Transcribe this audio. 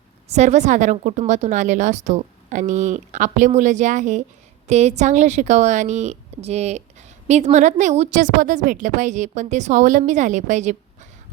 सर्वसाधारण कुटुंबातून आलेलो असतो आणि आपले मुलं जे आहे ते चांगलं शिकावं आणि जे मी म्हणत नाही उच्चच पदच भेटलं पाहिजे, पण ते स्वावलंबी झाले पाहिजे.